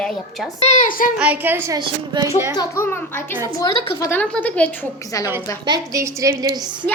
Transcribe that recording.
Yapacağız. Sen Arkadaşlar şimdi böyle. çok tatlı olmam. Arkadaşlar bu arada kafadan atladık ve çok güzel oldu. Belki değiştirebiliriz.